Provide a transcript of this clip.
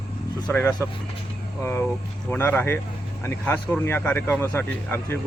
सुसराव्यास होणार आहे. आणि खास करून या कार्यक्रमासाठी आमचे.